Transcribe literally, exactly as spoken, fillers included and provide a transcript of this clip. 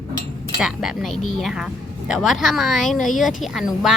จะแบบไหนดีนะคะ แต่ว่าถ้าไม้เนื้อเยื่อที่อนุบาล